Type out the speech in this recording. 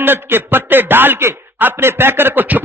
जन्नत के पत्ते डाल के अपने पैकर को छुपा।